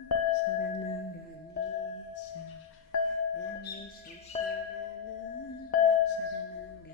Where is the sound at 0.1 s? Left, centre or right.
Left.